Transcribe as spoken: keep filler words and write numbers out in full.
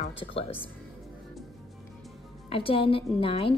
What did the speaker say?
To close. I've done nine.